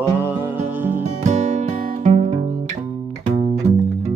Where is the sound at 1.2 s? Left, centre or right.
Right.